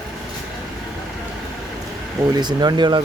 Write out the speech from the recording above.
പോലീസിന്റെ വണ്ടികളൊക്കെ.